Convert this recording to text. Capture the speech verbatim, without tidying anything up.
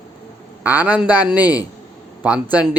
ఆనందాన్ని పంచండి.